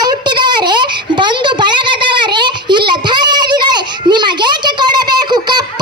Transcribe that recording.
ಹುಟ್ಟಿದವರೇ, ಬಂಧು ಬಳಗದವರೇ, ಇಲ್ಲ ದಾಯಾದಿಗಳೇ, ನಿಮಗೇಕೆ ಕೊಡಬೇಕು ಕಪ್ಪ?